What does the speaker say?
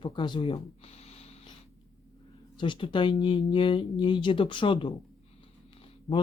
Pokazują. Coś tutaj nie idzie do przodu.